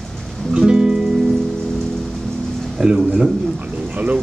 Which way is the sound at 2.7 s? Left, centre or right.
Centre.